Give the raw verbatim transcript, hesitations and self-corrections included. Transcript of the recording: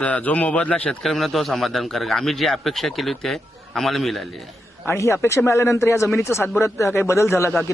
जो मोबदला शेतकरी मिळाला तो समाधानकारक. आम्ही जी अपेक्षा केली होती आम्हाला मिळाली आहे. आणि ही अपेक्षा मिळाल्यानंतर या जमिनीचा सातबाऱ्यात काही बदल झाला का की?